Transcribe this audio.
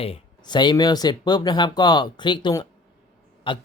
ใส่อีเมลเสร็จปุ๊บนะครับ ก็คลิกตรง